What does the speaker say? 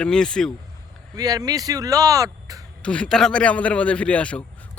Miss you. We are miss you lot. তুমি তাড়াতাড়ি আমাদের মাঝে ফিরে আসো।